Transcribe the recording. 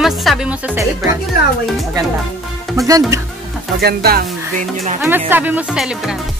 Masasabi mo sa celebrant? Maganda. Maganda. Maganda ang venue natin. Ano masasabi mo sa celebrant?